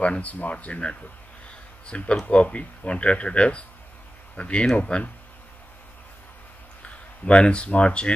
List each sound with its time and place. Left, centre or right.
0.0 s speech: left
6.8 s speech: left